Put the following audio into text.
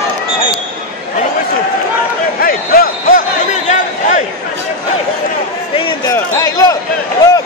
Hey, on the whistle. Hey, look, come here, Gavin. Hey, stand up. Hey, look.